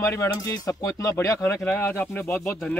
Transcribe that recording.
हमारी मैडम की सबको इतना बढ़िया खाना खिलाया आज आपने, बहुत बहुत धन्यवाद।